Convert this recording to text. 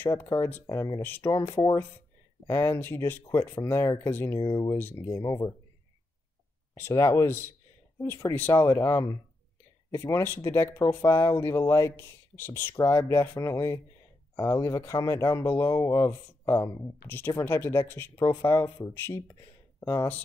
Trap cards, and I'm going to Stormforth, and he just quit from there because he knew it was game over. So that was pretty solid. If you want to see the deck profile, leave a like, subscribe definitely. Leave a comment down below of just different types of decks I should profile for cheap.